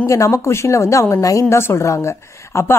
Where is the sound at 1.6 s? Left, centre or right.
Left.